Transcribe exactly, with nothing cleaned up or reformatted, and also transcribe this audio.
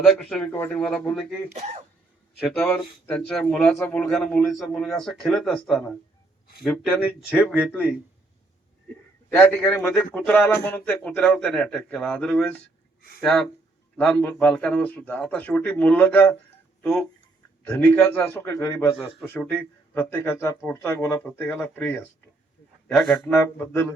राधाकृष्ण विखे पाटील मला बोलले की शेतावर त्यांच्या मुलाचा मुलगा आणि मुलीचा मुलगा असं खेळत असताना बिबट्याने झेप घेतली. त्या ठिकाणी मध्ये कुत्रा आला म्हणून त्या कुत्र्यावर त्याने अटॅक केला. अदरवाईज त्या लहान बालकांवर सुद्धा. आता शेवटी मुलगा तो धनिकाचा असो की गरीबाचा असतो, शेवटी प्रत्येकाचा पोटचा गोला प्रत्येकाला प्रिय असतो. या घटनाबद्दल.